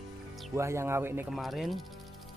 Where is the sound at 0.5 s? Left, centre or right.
Centre.